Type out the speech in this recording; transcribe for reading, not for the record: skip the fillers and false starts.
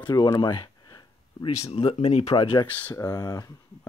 Through one of my recent mini projects.